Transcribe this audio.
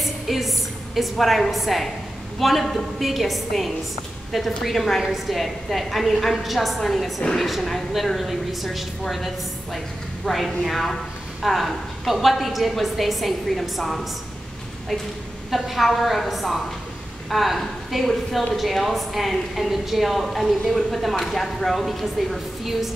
Is what I will say. One of the biggest things that the Freedom Riders did that, I mean, I'm just learning this information. I literally researched for this like right now. But what they did was they sang freedom songs. Like the power of a song. They would fill the jails and the jail, I mean, they would put them on death row because they refused.